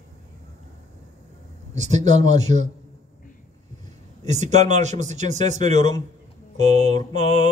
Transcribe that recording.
İstiklal Marşı. İstiklal Marşımız için ses veriyorum. Korkma.